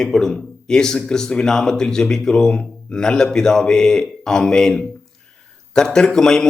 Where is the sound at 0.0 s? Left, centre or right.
Centre.